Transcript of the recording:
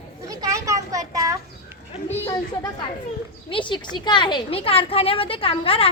तुम्ही काय काम करता? मी संशोधक आहे. मी शिक्षिका आहे. मी कारखान्यामध्ये कामगार आहे.